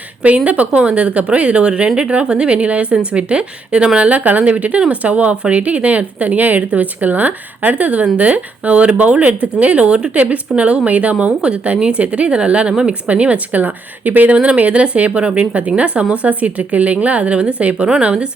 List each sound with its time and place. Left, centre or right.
0.2 s speech: right
14.3 s speech: right